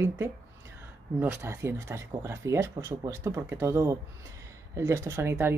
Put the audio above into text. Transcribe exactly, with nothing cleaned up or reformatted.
Veinte. No está haciendo estas ecografías, por supuesto, porque todo el de esto sanitario.